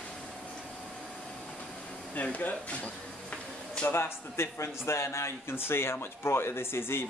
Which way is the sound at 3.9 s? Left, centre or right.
Left.